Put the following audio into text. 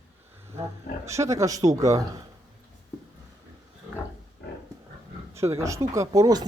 Ще така штука. Ще така штука. Поросні.